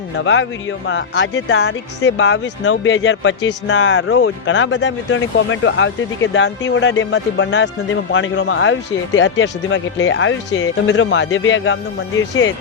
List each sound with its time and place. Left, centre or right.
0.2 s speech: left